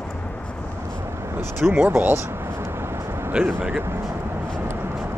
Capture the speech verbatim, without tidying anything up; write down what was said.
There's two more balls. They didn't make it.